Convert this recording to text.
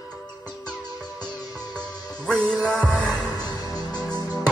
Relax.